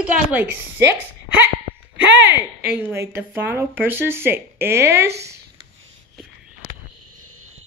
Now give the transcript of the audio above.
You guys like 6? Hey! Hey! Anyway, the final person say is...